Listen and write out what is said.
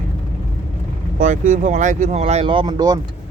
ปล่อยคืนพวงมาลัยคืนพวงมาลัยล้อมันโดน